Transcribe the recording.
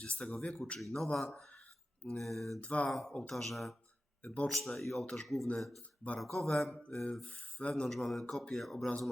XX wieku, czyli nowa. Dwa ołtarze boczne i ołtarz główny barokowe. Wewnątrz mamy kopię obrazu.